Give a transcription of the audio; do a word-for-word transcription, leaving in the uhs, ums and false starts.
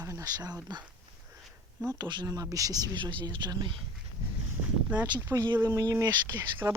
Вона ще одна. Ну, теж нема більше свіжо з'їждженої. Значить, поїли мої мишки. Шкраб.